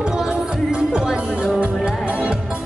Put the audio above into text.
王子传落来。